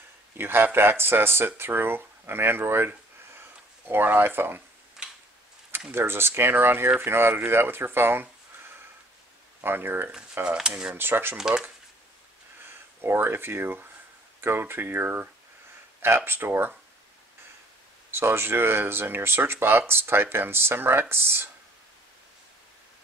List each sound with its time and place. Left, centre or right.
0.4 s speech: right
2.9 s a sound: right
5.0 s tick-tock: centre
5.9 s speech: right
9.6 s speech: right
10.4 s speech: right
11.0 s speech: right
11.3 s speech: centre
12.6 s speech: right
16.3 s speech: right
18.1 s speech: right